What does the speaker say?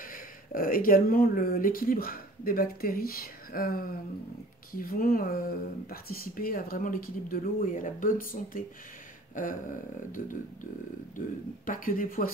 Également l'équilibre des bactéries qui vont participer à vraiment l'équilibre de l'eau et à la bonne santé pas que des poissons.